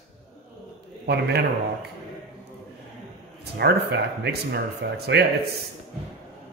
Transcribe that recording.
On a mana rock. It's an artifact, makes an artifact. So yeah, it's...